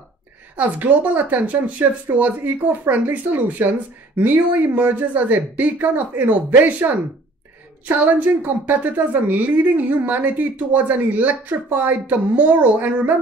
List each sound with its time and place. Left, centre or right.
0.6 s a woman's voice: right
7.9 s a woman's voice: right